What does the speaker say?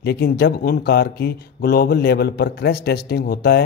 लेकिन जब उन कार की ग्लोबल लेवल पर क्रैश टेस्टिंग होता है।